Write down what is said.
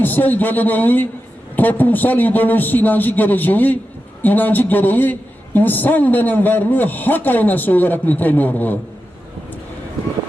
Tarihsel geleneği, toplumsal ideolojisi, inancı gereği insan denen varlığı hak aynası olarak niteliyordu.